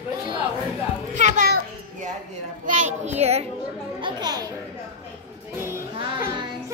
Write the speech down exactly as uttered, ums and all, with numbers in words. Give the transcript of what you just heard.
How about right here? Okay. Hi.